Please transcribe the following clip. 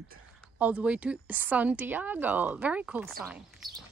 All the way to Santiago. Very cool sign.